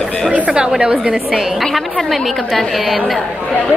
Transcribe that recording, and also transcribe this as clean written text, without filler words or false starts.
I forgot what I was gonna say. I haven't had my makeup done in